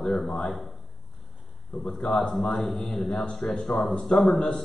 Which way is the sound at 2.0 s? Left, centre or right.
Left.